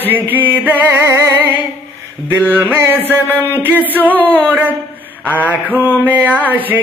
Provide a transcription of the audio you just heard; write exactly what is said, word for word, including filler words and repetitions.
आशिकी दे, दिल में सनम की सूरत, आंखों में आशिकी।